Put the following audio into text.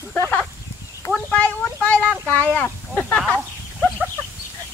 อุ่นไป อุ่นไปร่างกายอะ โอ้ หนาว